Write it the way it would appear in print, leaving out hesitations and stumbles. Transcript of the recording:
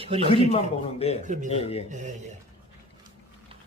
그림만 보는데. 그럽니다. 예, 예. 예, 예.